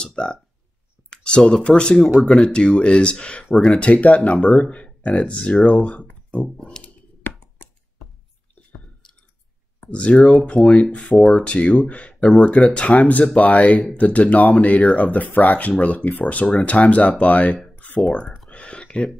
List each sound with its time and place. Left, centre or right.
0.0 s a sound: centre
1.5 s speech: centre
2.0 s speech: centre
2.4 s speech: centre
3.5 s speech: centre
3.8 s speech: left
4.4 s speech: centre
6.8 s a sound: left
9.8 s speech: left
11.1 s speech: centre
11.4 s speech: left
18.5 s a sound: left